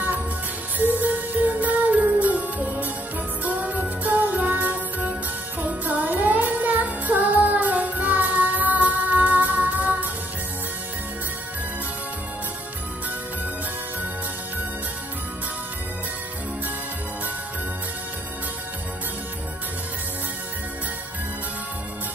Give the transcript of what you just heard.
Słodkie malutkie, jak słoneczko jasne, hej, kolenda, kolenda.